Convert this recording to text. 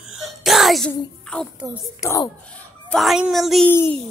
Guys, we out the store. Finally.